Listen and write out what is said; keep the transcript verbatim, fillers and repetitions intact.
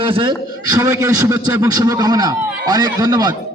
সবাইকে শুভেচ্ছা এবং শুভকামনা, অনেক ধন্যবাদ।